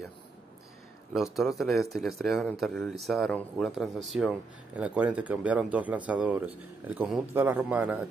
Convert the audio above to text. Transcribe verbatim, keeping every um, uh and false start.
Los Toros del Este y las Estrellas Orientales realizaron una transacción en la cual intercambiaron dos lanzadores. El conjunto de La Romana.